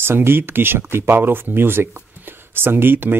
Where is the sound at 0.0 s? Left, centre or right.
Right.